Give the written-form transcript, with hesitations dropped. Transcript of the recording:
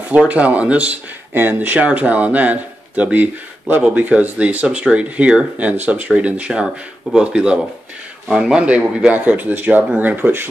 Floor tile on this and the shower tile on that, they'll be level because the substrate here and the substrate in the shower will both be level. On Monday, we'll be back out to this job and we're going to put